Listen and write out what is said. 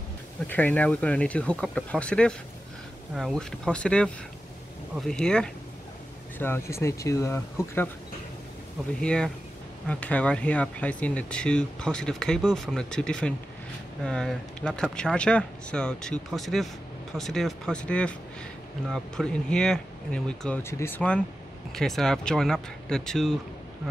Okay, now we're going to need to hook up the positive with the positive over here. So I just need to hook it up over here. Okay, right here I place in the two positive cable from the two different laptop charger. So two positive, positive, positive, and I'll put it in here, and then we go to this one. Okay, so I've joined up the two